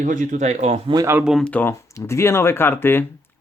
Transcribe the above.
Chodzi tutaj o mój album, to dwie nowe karty.